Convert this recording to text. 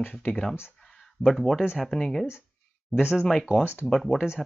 150 grams. But what is happening is, this is my cost, but what is happening